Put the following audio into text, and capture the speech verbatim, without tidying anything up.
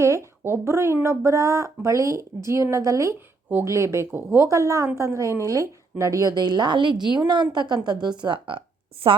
ಒಬ್ಬರು ಇನ್ನೊಬ್ಬರ ಬಳಿ ಜೀವನದಲ್ಲಿ ಹೋಗಲೇಬೇಕು. ಹೋಗಲ್ಲ ಅಂತಂದರೆ ಏನಿಲ್ಲಿ ನಡೆಯೋದೇ ಇಲ್ಲ. ಅಲ್ಲಿ ಜೀವನ ಅಂತಕ್ಕಂಥದ್ದು.